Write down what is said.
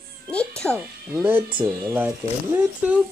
Little. Little, like a little.